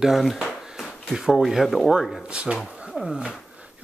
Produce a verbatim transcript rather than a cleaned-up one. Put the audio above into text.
Done before we head to Oregon. So uh,